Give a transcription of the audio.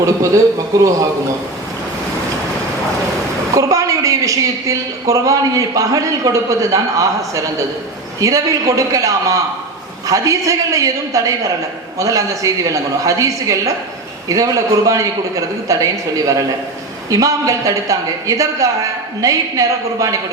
கொடுப்பது மக்ரூஹ் ஆகுமா? குர்பானியுடைய விஷயத்தில் குர்பானியை பகலில் கொடுப்பது தான் ஆக சிறந்தது. இரவில் கொடுக்கலாமா? ஹதீசுகளில் எதுவும் தடை வரலை. முதல்ல அந்த செய்தி விளங்கணும். ஹதீசுகளில் இரவில் குர்பானியை கொடுக்கறதுக்கு தடைன்னு சொல்லி வரலை. இமாம்கள் தடுத்தாங்க. இதற்காக நைட் நேரம் குர்பானி.